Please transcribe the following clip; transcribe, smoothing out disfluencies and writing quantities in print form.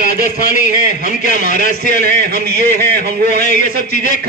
राजस्थानी हैं, हम क्या महाराष्ट्रियन हैं, हम ये हैं, हम वो हैं, ये सब चीजें।